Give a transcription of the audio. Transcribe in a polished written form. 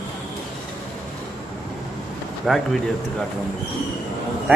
Back video எடுத்து காட்டுறேன் உங்களுக்கு.